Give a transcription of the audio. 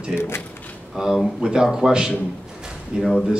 Table. Without question, you know, this.